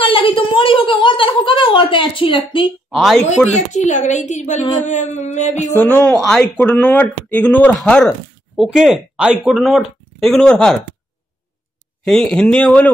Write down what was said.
लगी, तुम मोड़ी हो के औरतन को कभी औरतें अच्छी लगती? I could अच्छी लग रही थी, बल्कि मैं भी। सुनो, I could not ignore her, okay, I could not ignore her. Hindi में बोलो।